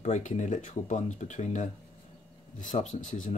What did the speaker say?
Breaking the electrical bonds between the substances in